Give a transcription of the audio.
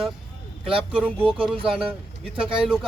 Clap करून गो करून जाणं. इथं काही लोक.